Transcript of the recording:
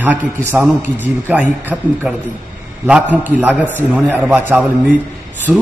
यहाँ के किसानों की जीविका ही खत्म कर दी। लाखों की लागत से इन्होंने अरवा चावल मिल शुरू।